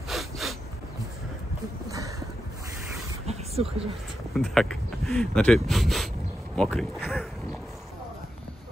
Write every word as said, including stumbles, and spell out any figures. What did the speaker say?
Suchy żart. Tak. Znaczy, mokry.